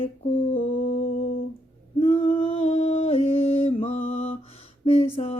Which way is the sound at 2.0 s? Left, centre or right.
Left.